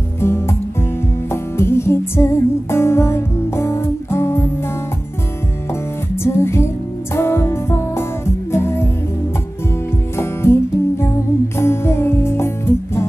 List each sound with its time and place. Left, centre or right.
0.2 s music: left
6.2 s music: left
10.1 s music: left